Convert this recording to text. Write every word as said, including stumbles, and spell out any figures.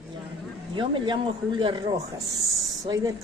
Yo me llamo Julia Rojas, soy del